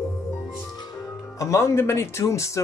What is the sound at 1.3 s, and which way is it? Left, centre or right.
Speech, left.